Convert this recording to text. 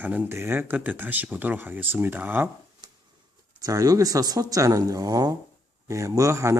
하는데 그때 다시 보도록 하겠습니다. 자, 여기서 소자는요, 예, 뭐 하는